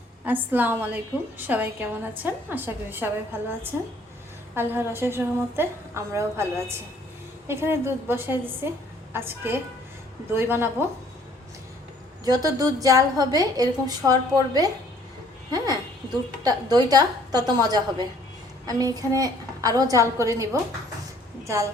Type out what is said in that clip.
আসসালামু আলাইকুম, সবাই কেমন আছেন? আশা করি সবাই ভালো আছেন। আল্লাহর অশেষ রহমতে আমরাও ভালো আছি। এখানে দুধ বসাই দিছি, আজকে দই বানাবো। যত দুধ জাল হবে এরকম সর পড়বে, হ্যাঁ, দইটা তত মজা হবে। আমি এখানে আরও জাল করে নিব। জাল।